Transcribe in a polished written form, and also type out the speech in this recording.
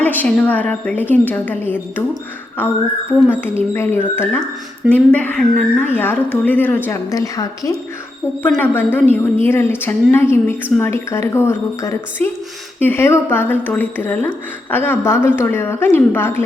ನಾಳೆ ಶನಿವಾರ ಬೆಳಗಿನ ಜಾವದಲ್ಲಿ ಎದ್ದು ಆ ಉಪ್ಪು ಮತ್ತು ನಿಂಬೆಹಣ್ಣು ಇರುತ್ತಲ್ಲ, ನಿಂಬೆ ಹಣ್ಣನ್ನು ಯಾರು ತುಳಿದಿರೋ ಜಾಗದಲ್ಲಿ ಹಾಕಿ ಉಪ್ಪನ್ನು ಬಂದು ನೀವು ನೀರಲ್ಲಿ ಚೆನ್ನಾಗಿ ಮಿಕ್ಸ್ ಮಾಡಿ ಕರಗೋವರೆಗೂ ಕರಗಿಸಿ, ನೀವು ಹೇಗೋ ಬಾಗಿಲು ತೊಳಿತೀರಲ್ಲ, ಆಗ ಆ ಬಾಗಿಲು ತೊಳೆಯುವಾಗ ನಿಮ್ಮ ಬಾಗಿಲು.